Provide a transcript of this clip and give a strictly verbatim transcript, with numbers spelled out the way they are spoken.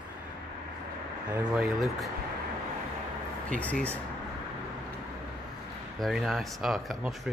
Everywhere you look, pieces. Very nice. Oh, cat mushroom.